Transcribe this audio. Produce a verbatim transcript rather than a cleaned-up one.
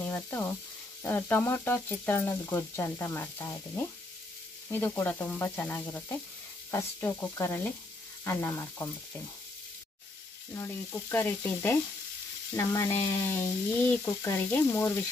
ಇವತ್ತು ಟೊಮೊಟೊ ಚಿತ್ರಾನ್ನದ ಗೊಜ್ಜು ಅಂತ ಮಾಡ್ತಾಯಿದ್ದೀನಿ. ಇದು ಕೂಡ ತುಂಬ ಚೆನ್ನಾಗಿರುತ್ತೆ. ಫಸ್ಟು ಕುಕ್ಕರಲ್ಲಿ ಅನ್ನ ಮಾಡ್ಕೊಂಬಿಡ್ತೀನಿ. ನೋಡಿ, ಕುಕ್ಕರ್ ಇಟ್ಟಿದ್ದೆ. ನಮ್ಮನೆ ಈ ಕುಕ್ಕರಿಗೆ ಮೂರು ವಿಷ.